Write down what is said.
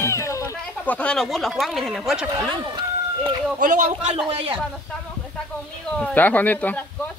Pues no burla, Juan, mire, me fue el chacalín. Hoy lo voy a buscar, lo voy allá. Cuando está conmigo. ¿Está, Juanito?